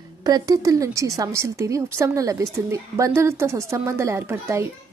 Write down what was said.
ప్రత్యర్థుల నుంచి సమస్యలు తీరి ఉపశమనం లభిస్తుంది. బంధువులతో సత్సంబంధాలు ఏర్పడతాయి.